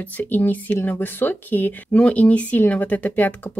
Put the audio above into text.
И не сильно высокие, но и не сильно вот эта пятка.